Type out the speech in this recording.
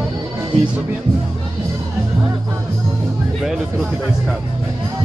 Vim subindo. O velho truque da escada.